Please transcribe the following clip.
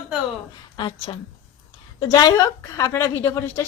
তো। আচ্ছা, তো যাই হোক, আপনারা ভিডিও ফুটেজটা।